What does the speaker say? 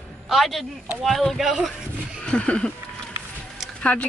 I didn't a while ago. How'd you